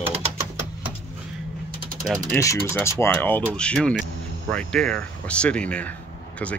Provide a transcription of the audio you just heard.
So they're having issues. That's why all those units right there are sitting there, because they